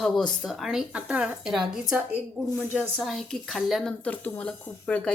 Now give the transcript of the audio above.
हवं असतं. आणि आता रागीचा एक गुण म्हणजे असा आहे की खाल्ल्यानंतर तुम्हाला खूप वेळ काही.